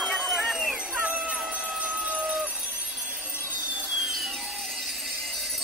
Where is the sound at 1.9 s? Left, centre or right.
Right.